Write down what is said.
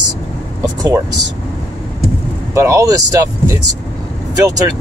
Of course. But all this stuff, it's filtered.